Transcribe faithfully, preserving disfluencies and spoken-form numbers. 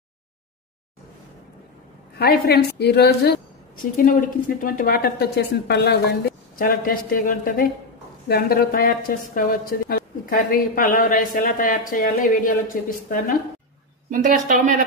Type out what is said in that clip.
Hi friends, ఈరోజు chicken ఉడికించినటువంటి వాటర్తో చేసిన పలావ్ అండి. చాలా టేస్టీగా ఉంటుంది. ఇది అందరూ తయారు చేసుకోవచ్చు. కర్రీ పలావ్ రైస్ ఎలా తయారు చేయాలో ఈ వీడియోలో చూపిస్తాను. ముందుగా స్టవ్ మీద